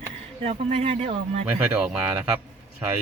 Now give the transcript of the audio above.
เราก็ไม่ได้ออกมา ไม่ค่อยได้ออกมานะครับ ใช้